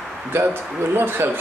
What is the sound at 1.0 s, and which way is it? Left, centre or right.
Speech, right.